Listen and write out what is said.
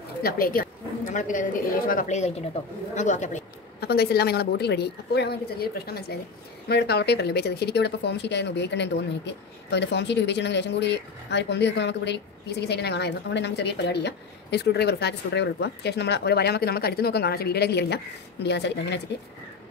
ഇത് അപ്ലൈ ചെയ്ത് നമ്മളിപ്പോൾ ഇത് ലേശമൊക്കെ അപ്ലൈ ചെയ്ത് കഴിഞ്ഞിട്ടുണ്ട് കേട്ടോ. നമുക്ക് ബാക്കി അപ്ലൈ. അപ്പം ഗൈസ്, എല്ലാം ഞങ്ങളെ ബോട്ടിൽ റെഡി. അപ്പോഴാണ് എനിക്ക് ചെറിയൊരു പ്രശ്നം മനസ്സിലായത്. നമ്മളിവിടെ കളർ പേപ്പറല്ലേ ഉപയോഗിച്ചത്. ശരിക്കും ഇവിടെ ഇപ്പോൾ ഫോം ഷീറ്റ് ആയിരുന്നു ഉപയോഗിക്കേണ്ടതെന്ന് തോന്നുന്നു എനിക്ക്. അപ്പോൾ ഇത് ഫോം ഷീറ്റ് ഉപയോഗിച്ചിട്ടുണ്ടെങ്കിൽ ലേശം കൂടി ആ ഒരു പൊന്തി നിൽക്കുമ്പോൾ നമുക്ക് ഇവിടെ പീസ് പീസ് ആയിട്ട് തന്നെ കാണാമായിരുന്നു. അതുകൊണ്ട് നമുക്ക് ചെറിയ പരിപാടി ചെയ്യാം. ഒരു screw driver, flat screw driver എടുക്കുക. ശേഷം നമ്മൾ ഓരോ വരാമൊക്കെ നമുക്ക് അടുത്ത് നോക്കാൻ കാണാം, പക്ഷേ വീഡിയോയിൽ ക്ലിയർ ഇല്ല. എന്ത് ചെയ്യാന്ന് വെച്ചാൽ ഇങ്ങനെ വെച്ചിട്ട്.